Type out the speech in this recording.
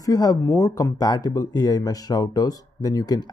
If you have more compatible AiMesh routers, then you can